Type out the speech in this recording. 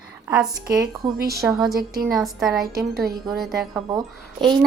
আজকে খুবই সহজ একটি নাস্তার আইটেম তৈরি করে দেখাবো। এই।